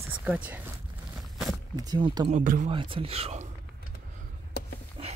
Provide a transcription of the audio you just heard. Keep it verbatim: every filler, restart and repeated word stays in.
Искать, где он там обрывается или что.